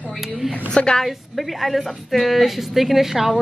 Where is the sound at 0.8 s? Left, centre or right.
Left.